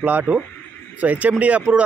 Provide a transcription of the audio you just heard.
Plot. So HMDA approved.